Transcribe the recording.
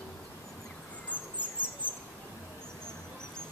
(no speech)